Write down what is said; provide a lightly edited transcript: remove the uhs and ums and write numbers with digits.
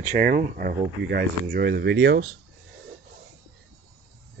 Channel. I hope you guys enjoy the videos.